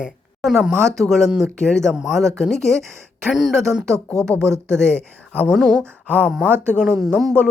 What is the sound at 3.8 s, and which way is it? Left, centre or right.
Speech, right.